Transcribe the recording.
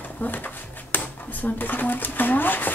Oh, this one doesn't want to come out.